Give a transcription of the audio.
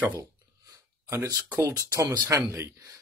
Shovel, and it's called Thomas Hanley.